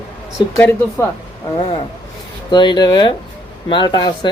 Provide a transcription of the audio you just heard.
সুক্কারি Tuffah. হ্যাঁ, তো এটা মালটা আছে।